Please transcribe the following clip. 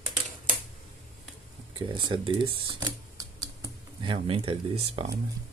Porque essa é desse. Realmente é desse Palmer.